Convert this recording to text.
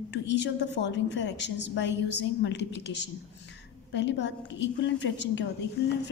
To each of the following fractions by using multiplication. पहली बात कि इक्विवेलेंट fraction क्या होता है। इक्विवेलेंट।